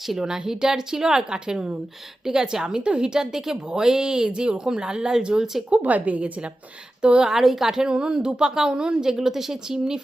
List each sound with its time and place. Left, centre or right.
0.1 s a woman's voice: centre
5.7 s a woman's voice: right
7.0 s a woman's voice: centre